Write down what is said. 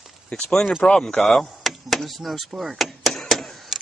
Explain your problem, Kyle. There's no spark.